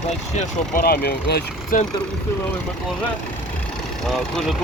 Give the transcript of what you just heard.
Значить, ще що по рамі. Значить, центр усилили ми теж. Тоже.